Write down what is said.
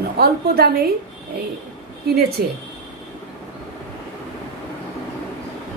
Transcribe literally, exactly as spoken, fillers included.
অল্প দামেই কিনেছে।